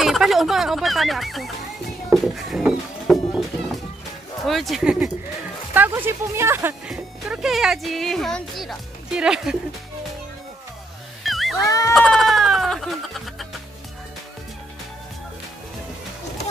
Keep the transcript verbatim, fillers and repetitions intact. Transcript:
빨리 엄마 엄마 다리 아파. 옳지. 따고 싶으면 그렇게 해야지. 난 싫어. 싫어. 와.